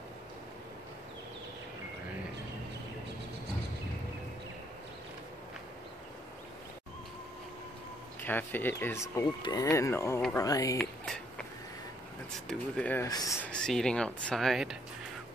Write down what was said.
Cafe is open, all right. Let's do this. Seating outside.